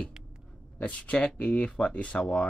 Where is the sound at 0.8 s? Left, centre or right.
Left.